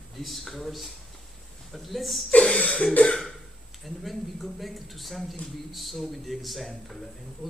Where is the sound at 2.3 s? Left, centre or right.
Left.